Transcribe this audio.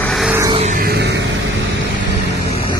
(no speech)